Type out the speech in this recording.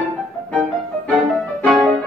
(no speech)